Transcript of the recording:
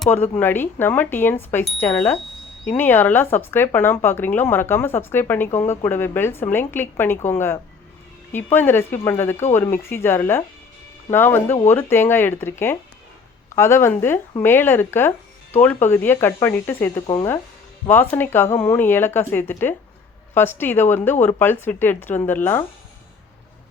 போகிறதுக்கு முன்னாடி நம்ம டிஎன் ஸ்பைசி சேனலை இன்னும் யாரெல்லாம் சப்ஸ்கிரைப் பண்ணாமல் பார்க்குறீங்களோ மறக்காமல் சப்ஸ்கிரைப் பண்ணிக்கோங்க. கூடவே பெல் சிம்லையும் கிளிக் பண்ணிக்கோங்க. இப்போ இந்த ரெசிபி பண்ணுறதுக்கு ஒரு மிக்சி ஜாரில் நான் வந்து ஒரு தேங்காய் எடுத்திருக்கேன். அதை வந்து மேலே இருக்க தோல் பகுதியை கட் பண்ணிவிட்டு சேர்த்துக்கோங்க. வாசனைக்காக 3 ஏலக்காய் சேர்த்துட்டு ஃபஸ்ட்டு இதை வந்து ஒரு பல்ஸ் விட்டு எடுத்துகிட்டு வந்துடலாம்.